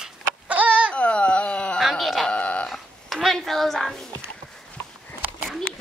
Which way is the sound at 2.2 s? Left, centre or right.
Left.